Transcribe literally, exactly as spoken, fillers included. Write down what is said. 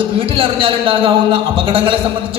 വീട്ടിലറിഞ്ഞാലുണ്ടാകാവുന്ന അപകടങ്ങളെ സംബന്ധിച്ച്.